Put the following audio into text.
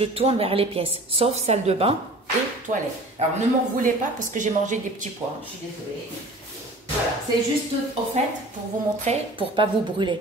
Je tourne vers les pièces, sauf salle de bain et toilette. Alors ne m'en voulez pas parce que j'ai mangé des petits pois, hein, je suis désolée. Voilà, c'est juste au fait pour vous montrer, pour pas vous brûler.